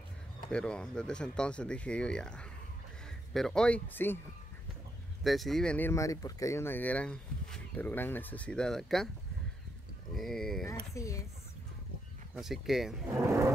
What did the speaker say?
Pero desde ese entonces dije yo ya. Pero hoy sí decidí venir, Mari, porque hay una gran, pero gran necesidad acá. Así es. Así que.